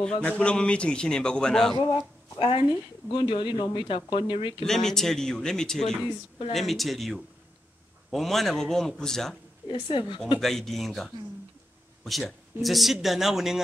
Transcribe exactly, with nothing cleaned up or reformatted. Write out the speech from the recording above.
Natula mu meeting ki nembagoba naawe? Bw'ogoba ani gundi oli n'omuyita Connie Rickman. Let me tell you, let me tell you, God's plan. Let me tell you, omwana bw'oba omukuza, Yes, sir. Omuguidinga. Okira nze sidda naawe ne.